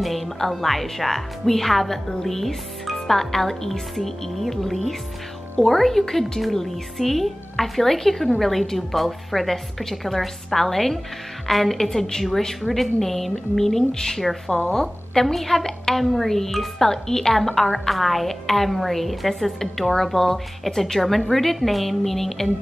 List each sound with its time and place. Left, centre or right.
0.0 s music: centre
0.5 s a woman's voice: centre